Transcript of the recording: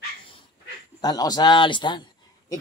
Tanaw sa listahan.